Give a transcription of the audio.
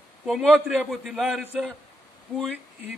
Κομμώτρια από τη Λάρισα, που η